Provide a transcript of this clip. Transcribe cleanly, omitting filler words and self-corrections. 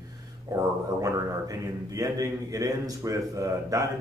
Or are wondering our opinion. The ending, it ends with Diamond.